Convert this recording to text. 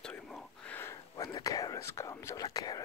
When the carers come, so la carers.